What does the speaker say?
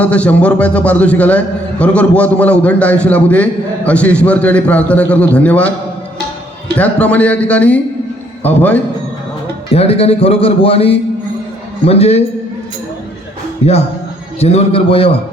100 रुपयाचं पारितोषिक आलं आहे. खरोखर बुवा, तुम्हाला उदंड आयुष्य लाभू दे अशी ईश्वरचरणी प्रार्थना करतो. धन्यवाद. त्याचप्रमाणे या ठिकाणी अभय, या ठिकाणी खरोखर बुवानी म्हणजे या चेंदवणकर बुवा यावा.